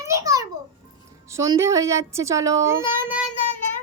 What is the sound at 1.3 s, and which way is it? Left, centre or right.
A child's voice, centre.